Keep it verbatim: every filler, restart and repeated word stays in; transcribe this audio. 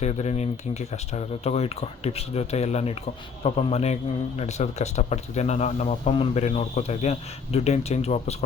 ಇದ್ದರೆ ನಿನ್ಗೆ ಹಿಂಗೆ ಕಷ್ಟ ಆಗುತ್ತೆ. ತಗೋ, ಇಟ್ಕೊ, ಟಿಪ್ಸ್ ಜೊತೆ ಎಲ್ಲನೂ ಇಟ್ಕೊ. ಪಾಪ ಮನೆ ನಡ್ಸೋದು ಕಷ್ಟಪಡ್ತಿದ್ದೆ ನಾನು, ನಮ್ಮ ಅಪ್ಪ ಅಮ್ಮನ ಬೇರೆ ನೋಡ್ಕೋತಾ ಇದೆಯಾ. ದುಡ್ಡೇನು ಚೇಂಜ್ ವಾಪಸ್.